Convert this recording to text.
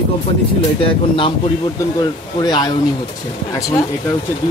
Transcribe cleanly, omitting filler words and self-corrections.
Company ছিল, এটা এখন নাম পরিবর্তন করে আয়নি হচ্ছে। এখন এটা হচ্ছে।